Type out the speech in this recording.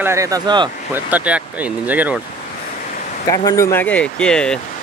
यता छ, यता ट्याक्क हिँडिदिन्छ कि रोड। काठमाडौँमा के।